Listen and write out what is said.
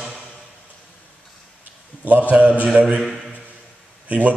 A lot of times, you know, he went.